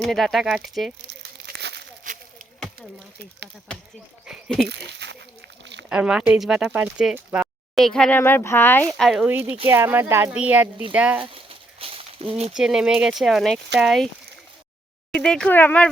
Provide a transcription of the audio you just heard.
Data কাটছে। আর মা তেজপাতা পাড়ছে। আর মা তেজপাতা পাড়ছে। এখানে আমার ভাই আর ওইদিকে আমার দাদি আর দিদা নিচে নেমে গেছে অনেকটাই। দেখুন আমার।